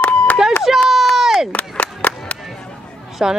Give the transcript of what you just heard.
Go, Sean! Sean.